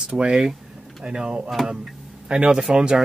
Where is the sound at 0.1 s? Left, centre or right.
Centre.